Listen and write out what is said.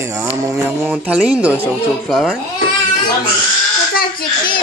Vamos, mi amor, está lindo eso, ¿sabes? Está chiquito.